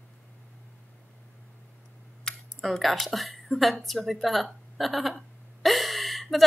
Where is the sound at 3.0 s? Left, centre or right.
Centre.